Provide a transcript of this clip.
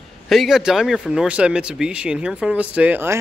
Hey, you got Dime here from Northside Mitsubishi, and here in front of us today, I